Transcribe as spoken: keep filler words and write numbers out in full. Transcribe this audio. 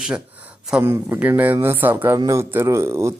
സമർപ്പിക്കേണ്ടതെന്ന് സർക്കാരിന്റെ ഉത്തരവ്.